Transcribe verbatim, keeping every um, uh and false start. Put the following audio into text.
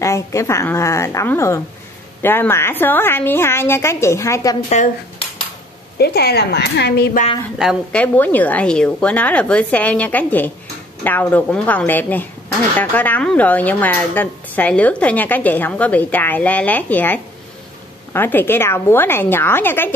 Đây cái phần đóng rồi. Rồi mã số hai mươi hai nha các chị, hai trăm tư mươi. Tiếp theo là mã hai mươi ba, là một cái búa nhựa hiệu của nó là Vercel nha các chị. Đầu đồ cũng còn đẹp nè. Đó, người ta có đóng rồi nhưng mà xài lướt thôi nha các chị, không có bị trài le lét gì hết. Đó, thì cái đầu búa này nhỏ nha các chị.